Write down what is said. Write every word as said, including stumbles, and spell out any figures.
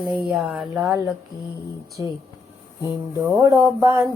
કનૈયા લાલ કી જય. હિંડોળો બાંધ.